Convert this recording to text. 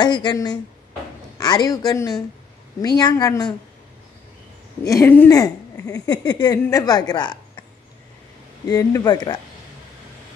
அழகு கண்ணு, அறிவு கண்ணு, மீங்காங்கண்ணு. என்ன என்ன பார்க்குறா? என்ன பார்க்குறா?